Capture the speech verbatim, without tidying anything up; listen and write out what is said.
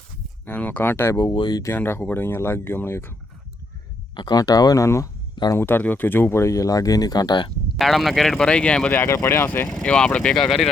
એમાં કાંટા બહુ હોય, એ ધ્યાન રાખવું પડે. અહીંયા લાગી ગયો હમણાં એક. આ કાંટા આવે ને આમાં, દાડમ ઉતારતી વખતે જોવું પડે, એ લાગે નહીં કાંટા. દાડમના કેરેટ ભરાઈ ગયા, એ બધે આગળ પડ્યા હશે, એવા આપણે ભેગા કરી.